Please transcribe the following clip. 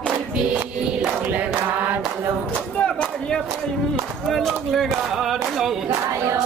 Pipi lok lega delong. Bahia paim lok lega delong. Gayo.